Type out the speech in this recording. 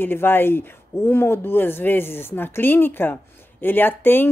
Ele vai uma ou duas vezes na clínica, ele atende.